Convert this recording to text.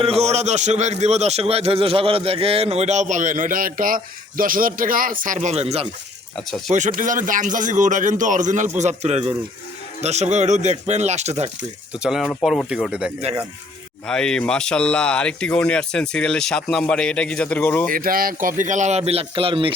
গরুটা দর্শক ভাই দিব, দর্শক ভাই ধৈর্য সহকারে দেখেন, ওইটাও পাবেন, ওইটা একটা 10,000 টাকা ছাড় পাবেন, জান। আচ্ছা আচ্ছা। 65 আমি দাম চাচ্ছি, গরুটা কিন্তু অরিজিনাল 75-এর গরু। দর্শক ভাই ওইটাও দেখবেন, লাস্টে থাকবে। তো চলেন আমরা পরবর্তী গরুটি দেখি। দেখান। ভাই মাশাল্লাহ, আরেকটি গরু নিয়ে আসছেন সিরিয়ালের 7 নাম্বারে, এটা কি জাতের গরু? এটা কপি কালার আর black colour mix.